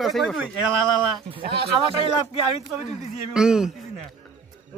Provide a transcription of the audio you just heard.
আমারটাই লাভ কি? আমি তো ছবি তুলতেছি, আমি তুলতেছি না।